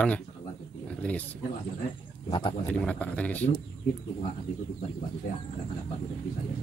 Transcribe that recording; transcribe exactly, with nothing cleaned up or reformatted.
Bareng ya. Nah, seperti ini guys. Rata, jadi merata katanya guys.